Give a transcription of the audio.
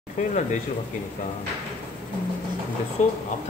토요일 날 4시로 바뀌니까. 근데 수업.